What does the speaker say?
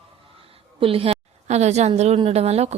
పులిహోర. ఆ రోజు అందరూ ఉండడం వల్ల ఒక